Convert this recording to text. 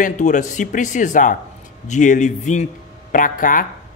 Porventura, se precisar de ele vir para cá,